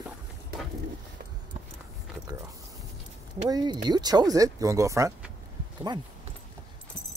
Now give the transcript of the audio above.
Good girl. Well, you chose it. You want to go up front? Come on.